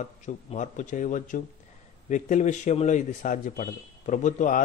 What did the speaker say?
మార్పు చేయవచ్చు. వ్యక్తుల విషయంలో ఇది సాధ్యపడదు. ప్రభుత్వ.